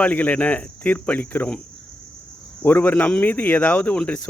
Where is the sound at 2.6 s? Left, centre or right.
Left.